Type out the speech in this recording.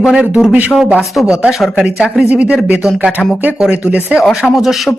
জীবনের দুর্বিষহ বাস্তবতা সরকারি চাকরিজীবীদের বেতন কাঠামোকে করে তুলেছে অসামঞ্জস্য।